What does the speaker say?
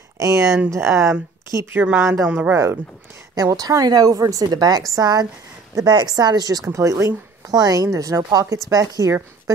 and keep your mind on the road. Now we'll turn it over and see the back side. The back side is just completely plain. There's no pockets back here, but